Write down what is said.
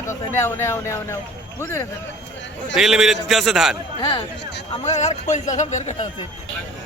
নেও নেও নেও নেও, বুঝতে পেরেছেন? তেল মেরে দিতে আছে ধান। হ্যাঁ, আমার আর খোলসা সব বের করা আছে।